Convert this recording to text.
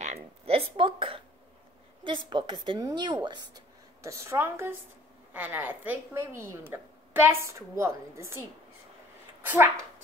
And this book is the newest, the strongest, and I think maybe even the best one in the series. Trapped.